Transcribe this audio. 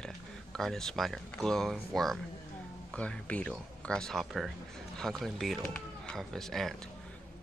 Garden spider, glow worm, glowing beetle, grasshopper, huckling beetle, harvest ant.